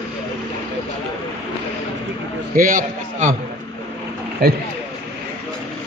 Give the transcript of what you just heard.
E.